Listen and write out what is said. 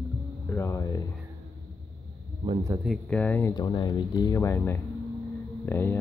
Rồi mình sẽ thiết kế ngay chỗ này, vị trí cái bàn này để.